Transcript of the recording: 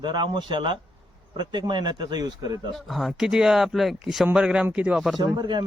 दर अमावस्याला प्रत्येक महिन्यात त्याचा यूज करीत असतो. हा, किती आपलं 100 ग्रॅम किती वापरतो? 100 ग्रॅम.